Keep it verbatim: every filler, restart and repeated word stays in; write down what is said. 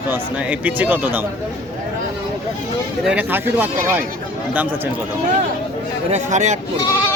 Cross না? এই পিচ্ছি কত দাম? এটা এটা খাসির বাচ্চা ভাই। দাম চাচ্ছেন কত? এটা সাড়ে আট পড়বে।